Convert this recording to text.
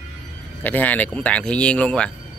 Cây thứ hai này cũng tàn thiên nhiên luôn các bạn.